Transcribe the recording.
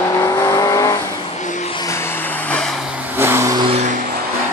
(no speech)